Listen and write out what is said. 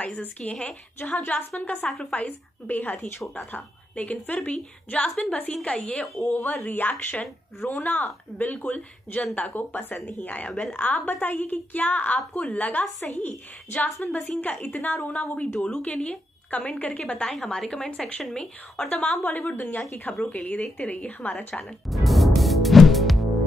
किए हैं, जहां जैस्मिन का सैक्रिफाइस बेहद ही छोटा था। लेकिन फिर भी जैस्मिन भसीन का ये ओवर रिएक्शन, रोना बिल्कुल जनता को पसंद नहीं आया। वेल, आप बताइए कि क्या आपको लगा सही जैस्मिन भसीन का इतना रोना, वो भी डोलू के लिए? कमेंट करके बताएं हमारे कमेंट सेक्शन में, और तमाम बॉलीवुड दुनिया की खबरों के लिए देखते रहिए हमारा चैनल।